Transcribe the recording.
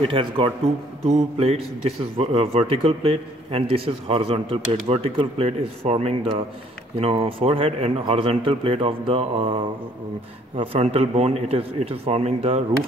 It has got two plates. This is vertical plate and this is horizontal plate. Vertical plate is forming the forehead, and horizontal plate of the frontal bone, it is forming the roof.